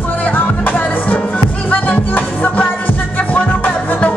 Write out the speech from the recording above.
Put it on the pedestal. Even if you need somebody shooking for the revenue.